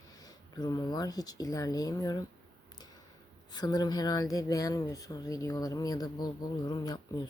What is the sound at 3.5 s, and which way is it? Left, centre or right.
Speech, centre.